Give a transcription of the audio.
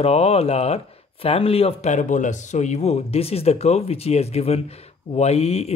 All are family of parabolas. So ಇವು, this is the curve which he has given, y.